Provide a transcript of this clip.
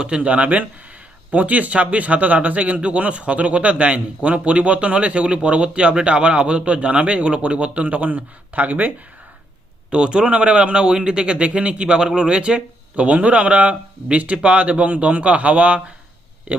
করছেন জানাবেন। 25, 26, 27, 28-এ কিন্তু কোনো সতর্কতা দেয়নি। কোনো পরিবর্তন হলে সেগুলি পরবর্তী আপডেটে আবার আবহাওয়া দপ্তর জানাবে, এগুলো পরিবর্তন তখন থাকবে। তো চলুন এবার আমরা উইন্ডি থেকে দেখে নিই কী ব্যাপারগুলো রয়েছে। তো বন্ধুরা, আমরা বৃষ্টিপাত এবং দমকা হাওয়া।